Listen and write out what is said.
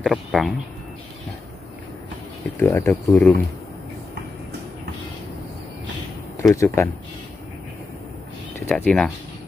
Terbang. Nah, itu ada burung terucukan cucak Cina.